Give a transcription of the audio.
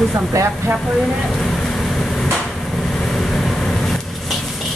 Put some black pepper in it.